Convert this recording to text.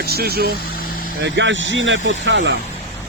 Krzyżu Gaździnę Podhala.